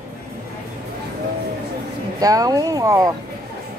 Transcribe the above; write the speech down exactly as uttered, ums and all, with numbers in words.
Então, ó.